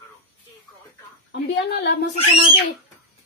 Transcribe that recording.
Ambi ana la masa sana de.